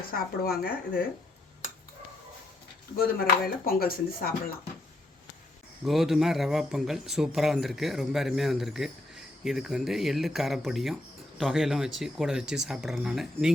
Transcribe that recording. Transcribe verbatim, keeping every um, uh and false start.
சாப்பிடுவாங்க. இது கோதுமை ரவையில் பொங்கல் செஞ்சு சாப்பிட்லாம். கோதுமை ரவா பொங்கல் சூப்பராக வந்திருக்கு, ரொம்ப அருமையாக வந்திருக்கு. இதுக்கு வந்து எள்ளு காரப்பொடியும் தொகையெல்லாம் வச்சு கூட வச்சு சாப்பிட்றேன் நான். நீங்கள்.